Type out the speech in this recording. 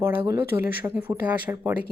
বড়াগুলো ঝোলের সঙ্গে ফুটে আসার পরে।